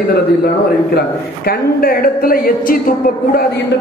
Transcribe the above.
ரலியல்லாஹு அறிவிக்கிறார். கண்ட இடத்துல எச்சி துப்பக்கூடாது என்று.